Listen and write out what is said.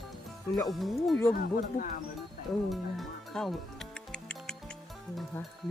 นี่นะโอ้โหยมบุ๊บบุ๊บ เออข้าว นี่นะคะ